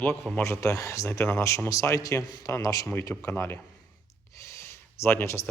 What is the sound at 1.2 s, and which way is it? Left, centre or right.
Speech, left.